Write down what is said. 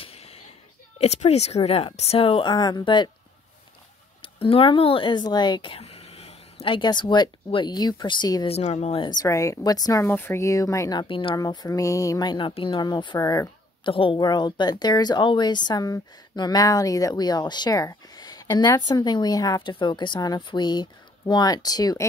It's pretty screwed up. So, but normal is like, I guess what you perceive as normal is, right? What's normal for you might not be normal for me, might not be normal for the whole world, but there's always some normality that we all share. And that's something we have to focus on if we want to.